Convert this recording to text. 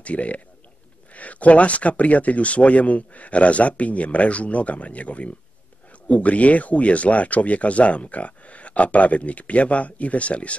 Je. Ko laska prijatelju svojemu, razapinje mrežu nogama njegovim. U grijehu je zla čovjeka zamka, a pravednik pjeva i veseli se.